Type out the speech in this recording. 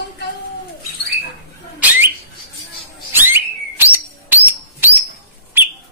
(no speech)